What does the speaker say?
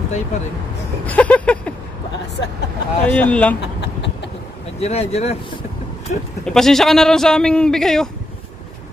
Tayo pa rin. Paasa. Ayun lang. Andiyan na, andiyan na. Eh, pasensya ka na ron sa aming bigay oh.